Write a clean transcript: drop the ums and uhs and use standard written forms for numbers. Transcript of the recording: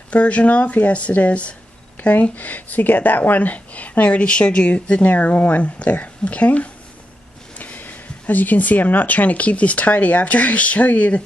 version of? Yes, it is. Okay, so you get that one, and I already showed you the narrower one there. Okay, as you can see, I'm not trying to keep these tidy after I show you.